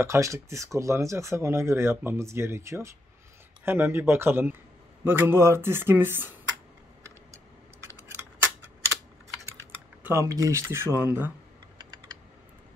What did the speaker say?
Kaçlık disk kullanacaksak ona göre yapmamız gerekiyor. Hemen bir bakalım. Bakın bu hard diskimiz tam geçti şu anda.